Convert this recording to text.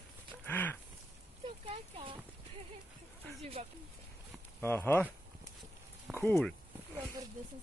To kaka. Aha. Cool. Dobra, da sem.